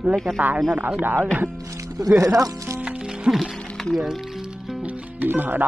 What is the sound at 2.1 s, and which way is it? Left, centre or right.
Speech, right.